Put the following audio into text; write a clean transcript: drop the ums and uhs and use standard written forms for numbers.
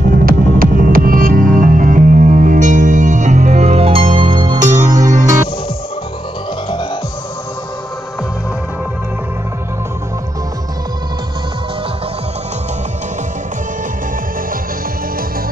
(no speech)